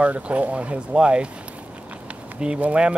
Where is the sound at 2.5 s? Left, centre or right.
Right.